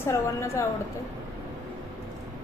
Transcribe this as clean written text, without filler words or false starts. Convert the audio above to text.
सर्वांनाच आवडतं.